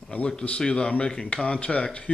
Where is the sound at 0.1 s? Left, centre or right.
Left.